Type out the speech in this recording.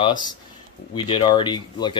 Us. We did already, like